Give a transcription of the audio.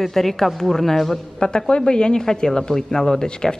Это река бурная. Вот по такой бы я не хотела плыть на лодочке. А